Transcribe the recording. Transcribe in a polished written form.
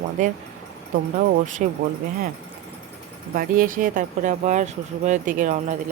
তোমরাও অবশ্যই বলবে। হ্যাঁ, বাড়ি এসে তারপরে আবার শ্বশুরবাড়ির দিকে রওনা দিলাম।